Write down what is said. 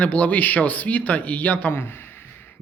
Була вища освіта, і я там.